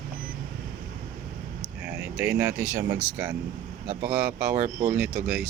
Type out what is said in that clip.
Yan, hintayin natin siya mag-scan. Napaka-powerful nito, guys.